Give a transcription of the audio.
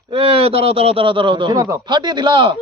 এ দাঁড়াও দাঁড়াও দাঁড়াও দাঁড়াও দাঁড়াও, ফাটিয়ে দিলা।